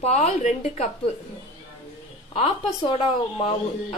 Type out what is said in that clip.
பால் 2 cup, ஆப்ப soda மாவு.